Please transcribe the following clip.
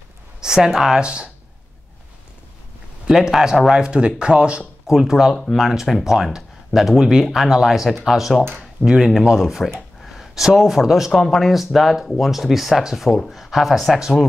Let us arrive to the cross-cultural management point that will be analyzed also during the module 3. So for those companies that wants to be successful, have a successful